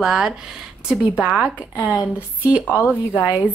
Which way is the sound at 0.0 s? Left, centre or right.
Centre.